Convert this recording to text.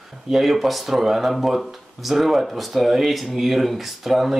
Я ее построю, она будет взрывать просто рейтинги и рынки страны.